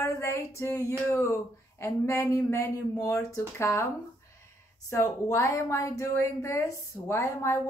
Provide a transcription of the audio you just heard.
Birthday to you and many, many more to come. So why am I doing this? Why am I